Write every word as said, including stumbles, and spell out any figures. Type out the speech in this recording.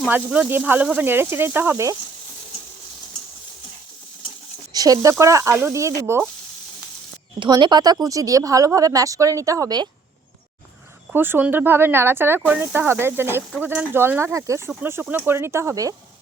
মাছগুলো দিয়ে ভালোভাবে নেড়ে চেড়ে নিতে হবে। সেদ্ধ করা আলু দিয়ে দিব। ধনে পাতা কুচি দিয়ে ভালোভাবে ম্যাশ করে নিতে হবে। খুব সুন্দরভাবে নাড়াচাড়া করে নিতে হবে, যেন একটুকু যেন জল না থাকে, শুকনো শুকনো করে নিতে হবে।